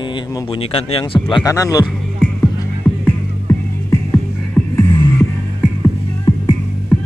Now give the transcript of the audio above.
Membunyikan yang sebelah kanan lur.